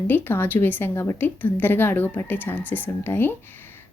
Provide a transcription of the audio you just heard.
కాజు వేసాం కాబట్టి తొందరగా అడుగు పట్టే ఛాన్సెస్ ఉంటాయి.